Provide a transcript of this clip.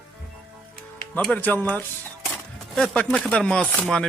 Ne haber canlar? Evet, bak ne kadar masumane.